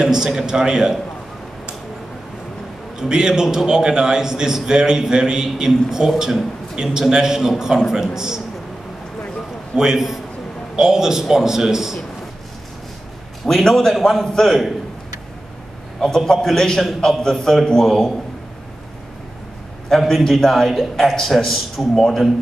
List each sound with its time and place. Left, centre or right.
0.0 s a man's voice: centre
3.0 s a man's voice: centre
9.8 s a man's voice: centre
13.5 s a man's voice: centre
14.2 s a man's voice: centre
16.0 s a man's voice: centre
19.9 s a man's voice: centre